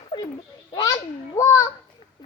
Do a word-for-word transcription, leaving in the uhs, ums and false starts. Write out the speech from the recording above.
এক।